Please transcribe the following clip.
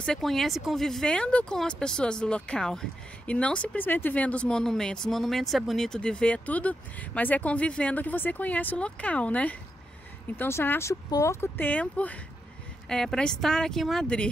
Você conhece convivendo com as pessoas do local e não simplesmente vendo os monumentos. Os monumentos é bonito de ver tudo, mas é convivendo que você conhece o local, né? Então já acho pouco tempo para estar aqui em Madrid.